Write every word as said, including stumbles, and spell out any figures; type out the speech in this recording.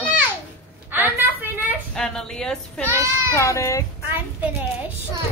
I'm not finished. Annalia's finished product. I'm finished.